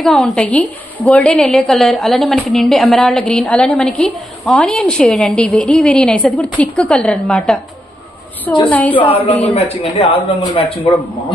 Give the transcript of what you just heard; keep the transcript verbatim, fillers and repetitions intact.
గా ఉంటాయి. Golden yellow colour, అలానే మనకి నిండు ఎమరాల్డ్ గ్రీన్, అలానే మనకి ఆనియన్ షేడ్ అండి. Very very nice. అది కూడా థిక్ కలర్ అన్నమాట. So nice. ఆరు రంగుల మ్యాచింగ్ అండి. ఆరు రంగుల మ్యాచింగ్ కూడా.